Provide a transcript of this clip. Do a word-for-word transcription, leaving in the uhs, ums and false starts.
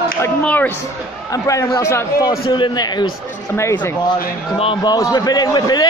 Like Morris and Brennan, we also have Paul Sewell in there, who's amazing. Come on, Bows, whip it in, whip it in.